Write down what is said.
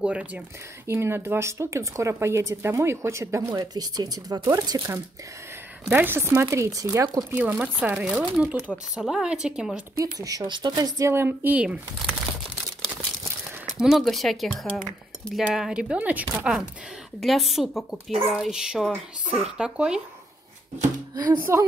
Городе. Именно два штуки. Он скоро поедет домой и хочет домой отвезти эти два тортика. Дальше, смотрите, я купила моцареллу. Ну, тут вот салатики, может, пиццу, еще что-то сделаем. И много всяких для ребеночка. Для супа купила еще сыр такой.